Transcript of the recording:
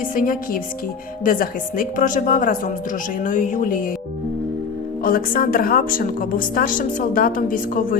Синяківській, де захисник проживав разом з дружиною Юлією. Олександр Гапшенко був старшим солдатом військової